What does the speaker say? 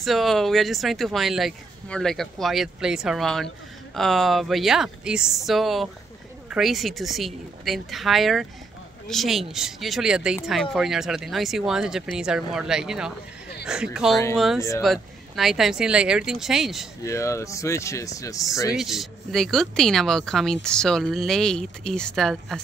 So we are just trying to find like more like a quiet place around. But yeah, it's so crazy to see the entire change. Usually at daytime, foreigners are the noisy ones, the Japanese are more like, calm ones. But nighttime seems like everything changed. Yeah, the switch is just crazy. Switch. The good thing about coming so late is that as